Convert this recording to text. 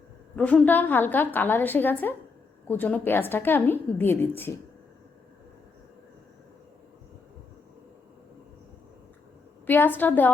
রসুনটা হালকা কালার এসে গেছে, কুচনো পেঁয়াজটাকে আমি দিয়ে দিচ্ছি। পেঁয়াজটা দেওয়া।